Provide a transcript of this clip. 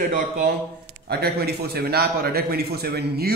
.com, Adda 24/7 app और Adda 24/7 New.